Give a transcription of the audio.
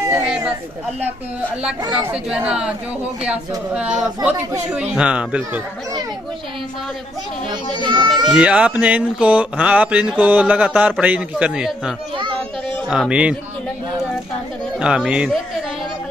है बस अल्लाह की तरफ से जो है ना जो हो गया सो बहुत ही खुशी हुई। हाँ बिल्कुल, बच्चे भी खुश हैं, सारे खुश हैं। जी आपने इनको, हाँ आपने इनको लगातार पढ़ाई इनकी करनी है। हाँ आमीन आमीन।